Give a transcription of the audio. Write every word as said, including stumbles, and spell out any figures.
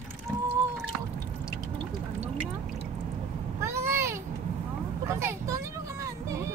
안 넘나? 빨리. 안 돼. 떠내려 가면 안 돼.